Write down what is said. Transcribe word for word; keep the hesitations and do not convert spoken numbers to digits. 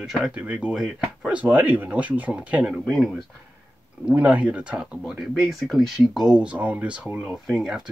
Attractive, hey, go ahead. First of all, I didn't even know she was from Canada. But anyways, we're not here to talk about that. Basically, she goes on this whole little thing after.